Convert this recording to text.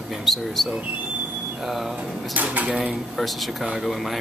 Game series. So it's a different game versus Chicago and Miami.